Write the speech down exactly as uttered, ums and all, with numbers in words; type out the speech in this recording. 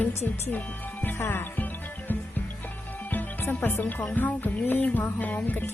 เป็นชิ้นๆค่ะ ส่วนผสมของเฮาก็มีหัวหอมกระเทียม